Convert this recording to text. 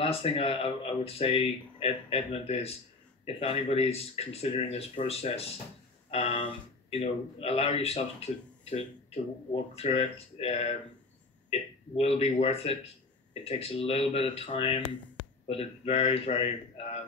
Last thing I would say, Edmund, is if anybody's considering this process, allow yourself to work through it. It will be worth it. It takes a little bit of time, but it's very, very